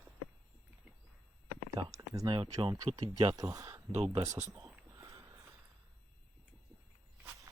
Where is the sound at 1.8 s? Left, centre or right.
Right.